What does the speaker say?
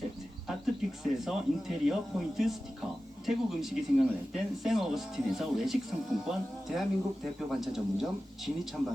세트, 아트픽스에서 인테리어 포인트 스티커, 태국 음식이 생각날 땐 생어거스틴에서 외식 상품권, 대한민국 대표 반찬 전문점 지니찬밥.